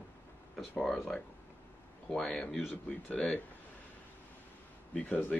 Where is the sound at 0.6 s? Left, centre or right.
Centre.